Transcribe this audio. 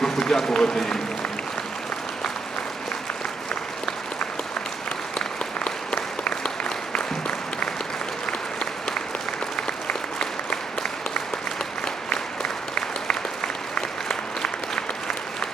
Подякувати їй.